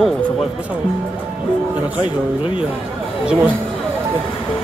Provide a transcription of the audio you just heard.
Non, enfin bref, pas ça. Hein. Il y a un travail, j'ai une vraie vie. Hein. Excusez-moi.